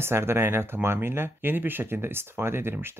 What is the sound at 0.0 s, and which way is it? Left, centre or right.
Speech, right.